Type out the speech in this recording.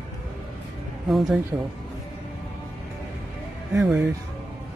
I don't think so. Anyways.